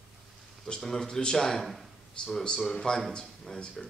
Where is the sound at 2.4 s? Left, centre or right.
Centre.